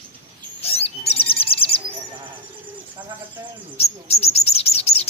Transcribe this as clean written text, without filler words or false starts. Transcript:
Kan ketelu.